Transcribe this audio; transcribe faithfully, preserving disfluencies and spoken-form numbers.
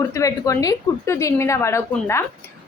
గుర్తుపెట్టుకోండి, కుట్టు దీని మీద పడకుండా.